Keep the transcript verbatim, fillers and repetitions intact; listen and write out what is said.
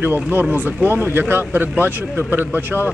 Норму закону, яка передбачала.